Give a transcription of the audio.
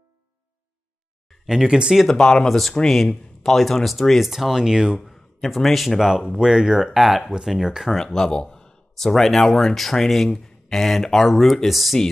And you can see at the bottom of the screen, PolyTonus 3 is telling you information about where you're at within your current level. So right now we're in training and our route is C.